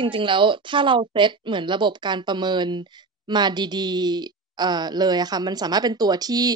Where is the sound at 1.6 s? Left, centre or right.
Right.